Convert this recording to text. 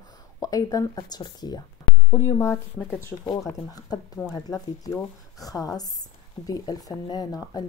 وأيضا التركية. واليوم كيف ما كتشوفوا غادي نقدموا هذا الفيديو خاص بالفنانه.